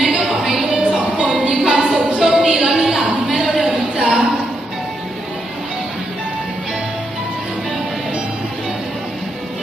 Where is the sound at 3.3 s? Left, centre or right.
Centre.